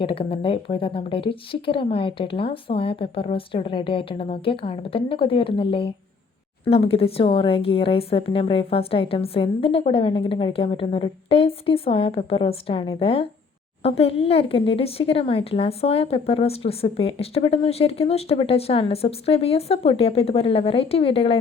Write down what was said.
എടുക്കുന്നുണ്ട്. ഇപ്പോഴത്തെ നമ്മുടെ രുചികരമായിട്ടുള്ള soya pepper roast ഇവിടെ റെഡി ആയിട്ടുണ്ട്. നോക്കിയാൽ കാണുമ്പോൾ തന്നെ കൊതി വരുന്നില്ലേ? നമുക്കിത് ചോറ്, ഗീ റൈസ്, പിന്നെ ബ്രേക്ക്ഫാസ്റ്റ് ഐറ്റംസ് എന്തിന്റെ കൂടെ വേണമെങ്കിലും കഴിക്കാൻ പറ്റുന്ന ഒരു tasty soya pepper റോസ്റ്റാണിത്. അപ്പോൾ എല്ലാവർക്കും എന്റെ രുചികരമായിട്ടുള്ള soya pepper roast recipe ഇഷ്ടപ്പെട്ടെന്ന് വിചാരിക്കുന്നു. ഇഷ്ടപ്പെട്ട ചാനൽ സബ്സ്ക്രൈബ് ചെയ്യുക, സപ്പോർട്ട് ചെയ്യുക. അപ്പോൾ ഇതുപോലുള്ള വെറൈറ്റി വീഡിയോകളെ.